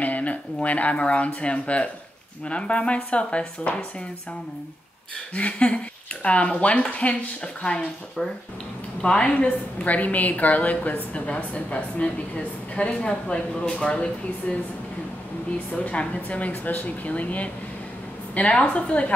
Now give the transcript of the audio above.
When I'm around him, but when I'm by myself, I still be saying salmon. One pinch of cayenne pepper. Buying this ready-made garlic was the best investment because cutting up like little garlic pieces can be so time consuming, especially peeling it. And I also feel like